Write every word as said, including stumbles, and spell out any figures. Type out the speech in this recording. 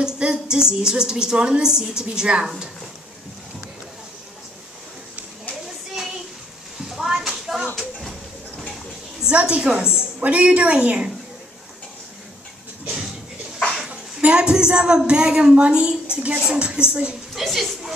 With the disease was to be thrown in the sea to be drowned. Get in the sea. Come on, go. Zotikos, what are you doing here? May I please have a bag of money to get some place? This is.